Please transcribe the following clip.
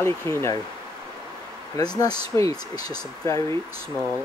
Ballychino. And isn't that sweet? It's just a very small